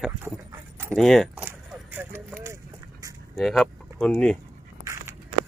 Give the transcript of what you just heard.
ครับผมนี่ นี่ครับคนนี้